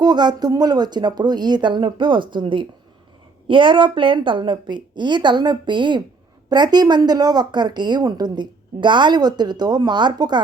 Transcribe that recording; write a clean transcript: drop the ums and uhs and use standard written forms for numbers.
ఎక్కువగా తుమ్ములు వచ్చినప్పుడు ఈ తలనొప్పి వస్తుంది. ఏరోప్లేన్ తలనొప్పి. ఈ తలనొప్పి ప్రతి మందిలో ఒక్కరికి ఉంటుంది. గాలి ఒత్తిడితో మార్పు.